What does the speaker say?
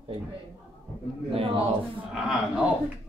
1. Nee, een half. Ah, een half.